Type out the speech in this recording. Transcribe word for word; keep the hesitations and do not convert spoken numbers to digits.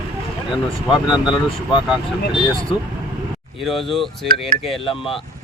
నేను శుభాభినందనలు, శుభాకాంక్షలు తెలియజేస్తూ. ఈరోజు శ్రీ రేణుక ఎల్లమ్మ.